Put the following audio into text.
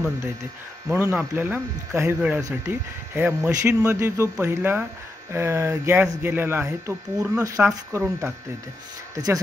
म्हणता येते. म्हणून आपल्याला काही वेळासाठी ह्या मशीनमध्ये जो पहिला गॅस गेलेला आहे तो पूर्ण साफ करून टाकता येते. त्याच्यासाठी.